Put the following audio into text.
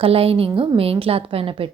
Lining main cloth పైన.